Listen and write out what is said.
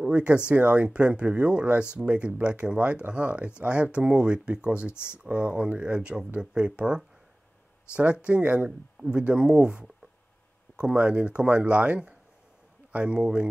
We can see now in print preview. Let's make it black and white. I have to move it because it's on the edge of the paper. Selecting, and with the move command in command line, I'm moving.